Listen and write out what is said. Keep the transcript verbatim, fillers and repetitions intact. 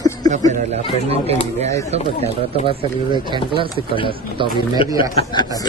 No, pero la Fernanda que ni vea eso porque al rato va a salir de chanclas y con las tobimedias.